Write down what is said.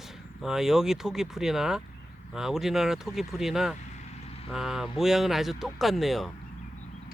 여기 토기풀이나 우리나라 토기풀이나 모양은 아주 똑같네요.